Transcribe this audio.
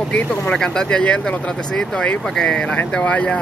Poquito, como le cantaste ayer de los tratecitos ahí, para que la gente vaya.